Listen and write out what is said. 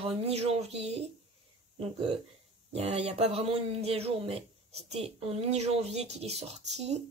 Mi-janvier. Donc il n'y a pas vraiment une mise à jour, mais c'était en mi-janvier qu'il est sorti.